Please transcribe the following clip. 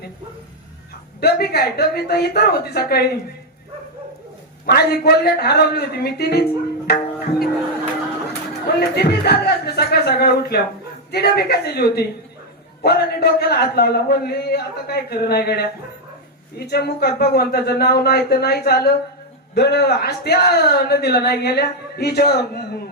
डबी काय, डबी तर इतर होती सकाळी. माझी कोलगेट हरवली होती मी, तिनेच म्हणले तिने दात घासले सकाळ सकाळ उठल्या. ती डबी कशाची होती? पोरांनी डोक्याला हात लावला, म्हणली आता काय खरं नाही गड्या, हिच्या मुखात भगवंताचं नाव नाही तर नाही चालं, दड असत्या नदीला नाही गेल्या हिच्या.